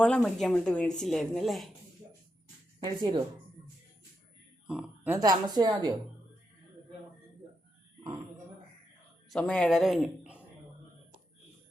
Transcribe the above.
വെള്ളം മേടിക്കാൻ വേണ്ടിയിട്ട് മേടിച്ചില്ലായിരുന്നല്ലേ? മേടിച്ചു തരുമോ? ആ, എന്നാൽ താമസിച്ചാൽ മതിയോ? ആ, സമയം 7:30 കഴിഞ്ഞു.